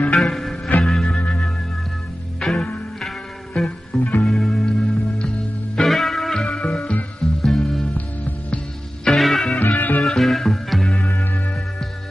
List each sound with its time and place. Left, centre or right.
0.1 s music: centre
1.1 s music: centre
9.0 s music: centre
9.6 s music: left
10.0 s music: centre
11.1 s music: left